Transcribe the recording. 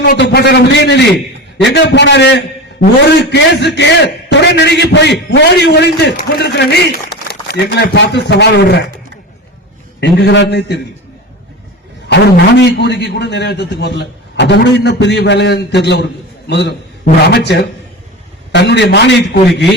ஒருத்தர் போட்டாரு உதயநிதி எங்க போனாரு? ஒரு கேஸுக்கு தொடர் நெருங்கி போய் ஓடி ஒளிந்து கொண்டிருக்கிற நீ எங்களை பார்த்து சவால் விடுற. எங்கிறாருன்னே தெரியல. அவர் மானிய கோரிக்கை கூட நிறைவேற்றத்துக்கு வரல. அதை விட என்ன பெரிய வேலைன்னு தெரியல அவருக்கு. முதல்ல ஒரு அமைச்சர் தன்னுடைய மானிய கோரிக்கை.